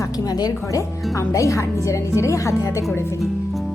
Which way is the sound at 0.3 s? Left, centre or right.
Left.